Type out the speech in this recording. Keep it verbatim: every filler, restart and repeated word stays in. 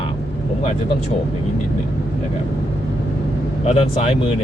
ผมอาจจะต้องโฉบอย่างนี้นิดหนึ่งนะครับ แล้วด้านซ้ายมือเนี่ย